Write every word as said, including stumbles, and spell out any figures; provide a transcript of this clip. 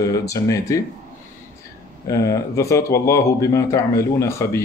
xheneti. Dhe thot wallahu bima ta'maluna khabir.